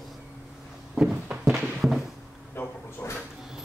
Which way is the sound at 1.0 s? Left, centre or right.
Centre.